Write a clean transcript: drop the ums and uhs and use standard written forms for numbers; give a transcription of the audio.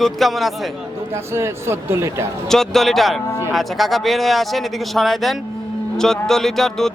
দুধ কেমন আছে? দুধ আছে 14 লিটার। 14 লিটার। আচ্ছা কাকা বের হয়ে আসেন, এদিকে সরাই দেন। 14 লিটার দুধ।